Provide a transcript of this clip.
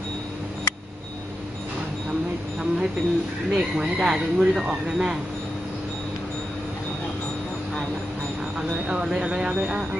ทำให้เป็นเลขหวยให้ได้เลยงวดนี้ต้องออกแน่ๆ ถ่ายแล้วถ่ายเอาเลยเอาเลยเอาเลยเอาเลยเอา